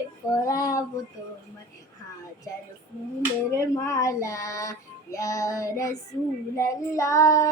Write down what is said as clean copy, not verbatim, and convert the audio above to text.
পরাবো তোমায় হাজার ফুলের মালা, ইয়া রাসূলুল্লাহ।